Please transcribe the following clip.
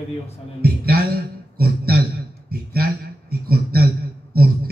Picar, cortar, picar y cortar. ¿Por qué?